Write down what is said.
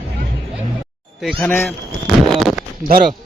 তো এখানে ধরো।